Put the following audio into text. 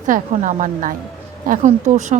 এখন আমার নাই। এখন তোর সঙ্গে।